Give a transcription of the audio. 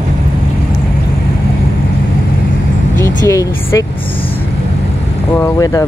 GT86 or with a